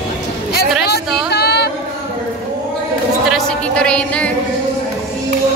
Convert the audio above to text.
Stress to. Stress si Tito Rainer.